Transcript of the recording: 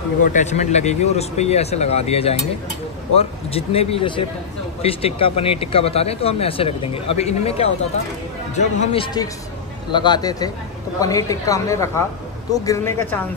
वो अटैचमेंट लगेगी और उस पर ये ऐसे लगा दिए जाएंगे। और जितने भी जैसे फिश टिक्का, पनीर टिक्का बता रहे हैं तो हम ऐसे रख देंगे। अभी इनमें क्या होता था, जब हम स्टिक्स लगाते थे तो पनीर टिक्का हमने रखा तो गिरने का चांस।